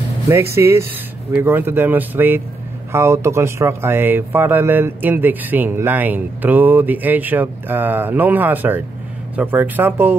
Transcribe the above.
Next is, we're going to demonstrate how to construct a parallel indexing line through the edge of known hazard. So for example,